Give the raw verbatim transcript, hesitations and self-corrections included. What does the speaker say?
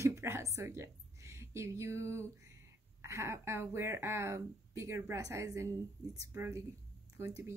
Bra. So yeah, if you have uh, wear a bigger bra size, then it's probably going to be.